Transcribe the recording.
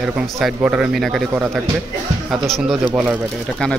এরকম সাইড বর্ডারে মিনাকারি করা থাকবে, এত সৌন্দর্য বলার বাইরে। এটা কানের।